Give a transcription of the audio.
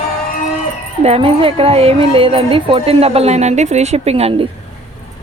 Damage ఎక్కడ ఏమీ లేదండి. 1499 అండి, ఫ్రీ షిప్పింగ్ అండి.